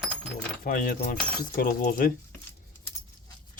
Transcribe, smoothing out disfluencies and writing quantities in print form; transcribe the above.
Dobra, fajnie to nam się wszystko rozłoży.